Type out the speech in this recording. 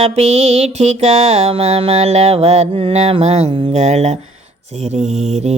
పీఠికా మమల వర్ణ మంగళ శరీరి.